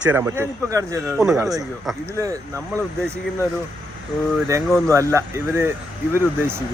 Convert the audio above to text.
തരാൻ പറ്റുമോ? ഞാനിപ്പോ കാണിച്ചു തരാം. ഒന്ന് കാണിച്ചു. ഇതില് നമ്മൾ ഉദ്ദേശിക്കുന്ന ഒരു രംഗമൊന്നും അല്ല ഇവരുദ്ദേശിക്കുന്നത്.